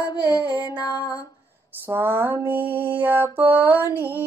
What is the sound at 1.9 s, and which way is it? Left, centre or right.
Mantra, right.